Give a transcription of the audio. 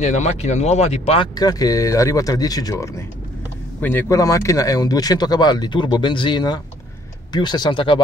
È una macchina nuova di pacca che arriva tra 10 giorni. Quindi quella macchina è un 200 cavalli turbo benzina più 60 cavalli.